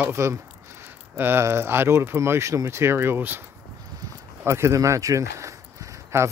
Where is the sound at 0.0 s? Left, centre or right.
Right.